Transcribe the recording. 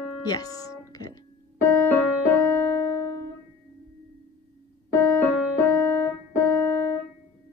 Yes, good.